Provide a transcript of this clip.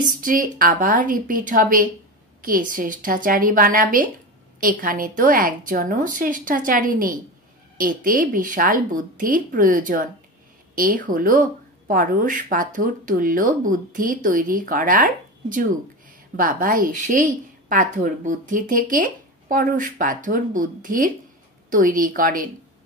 History আবার repeat হবে। কে শ্রেষ্ঠাচারী বানাবে? এখানে তো একজনও শ্রেষ্ঠাচারী নেই। এতে বিশাল বুদ্ধির প্রয়োজন। এ হলো পরশ পাথর তুল্য বুদ্ধি তৈরি করার যুগ। বাবা এসেই পাথর বুদ্ধি থেকে পরশ পাথর বুদ্ধির তৈরি করেন।